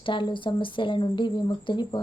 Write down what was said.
కష్టాలు, సమస్యల నుండి విముక్తిని.